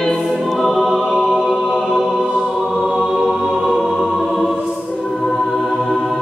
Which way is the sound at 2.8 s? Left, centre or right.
Right.